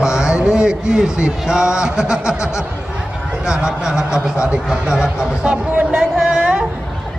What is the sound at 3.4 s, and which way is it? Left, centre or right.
Speech, centre.